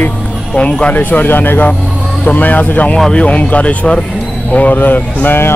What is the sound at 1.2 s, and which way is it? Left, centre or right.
Speech, left.